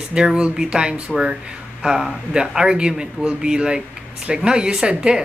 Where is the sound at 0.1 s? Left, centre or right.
Centre.